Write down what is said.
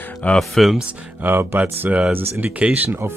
films, but this indication of